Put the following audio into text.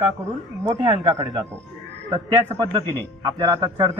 अंकाकडून मोठ्या अंकाकडे जातो. तर त्याच पद्धतीने आपल्याला आता चढत्या.